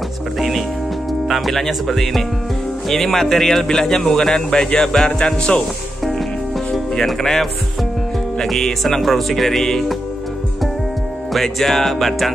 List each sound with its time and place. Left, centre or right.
0.4 s a man's voice: centre
7.1 s a man's voice: centre
8.5 s a man's voice: centre
11.3 s a man's voice: centre